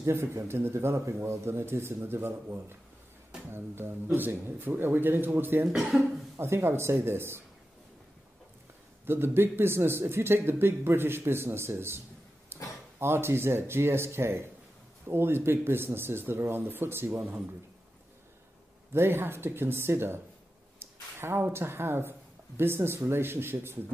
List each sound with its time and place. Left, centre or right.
0.0 s speech: right
5.7 s speech: centre
6.3 s speech: right
9.0 s speech: right
13.0 s speech: right
18.9 s speech: right